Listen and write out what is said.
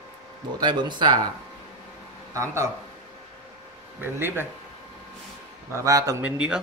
Bộ tay bấm xả 8 tầng bên lip đây và 3 tầng bên đĩa.